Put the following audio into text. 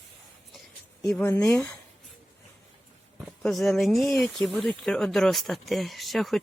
І вони позеленіють і будуть одростати. Ще хоч.